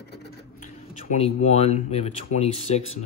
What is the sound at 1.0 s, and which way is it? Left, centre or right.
Speech, left.